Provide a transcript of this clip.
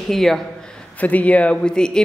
Here for the year with the